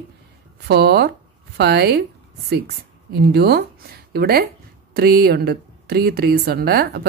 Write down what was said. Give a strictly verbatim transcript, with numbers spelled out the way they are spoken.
four five six into ഇവിടെ three ഉണ്ട് three threes ഉണ്ട്. അപ്പോൾ.